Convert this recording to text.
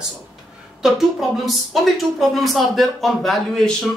That's all. The two problems, only two problems are there on valuation.